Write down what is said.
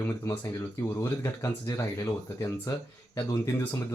मध्ये तुम्हाला सांगितलं होतं की उर्वरित घटकांचं जे राहिलेलं होतं त्यांचं या 2-3 दिवसामध्ये.